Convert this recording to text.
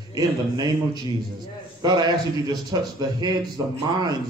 In the name of Jesus. God, I ask that you just touch the heads, the minds.